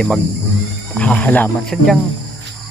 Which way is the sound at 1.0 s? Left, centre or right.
Centre.